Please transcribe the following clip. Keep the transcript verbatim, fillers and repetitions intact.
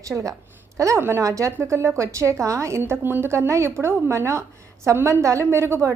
యాక్చువల్గా కదా. మన ఆధ్యాత్మికంలోకి వచ్చాక ఇంతకు ముందు కన్నా ఇప్పుడు మన సంబంధాలు మెరుగుపడు.